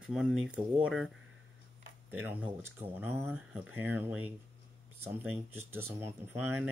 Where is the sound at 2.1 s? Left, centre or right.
Centre.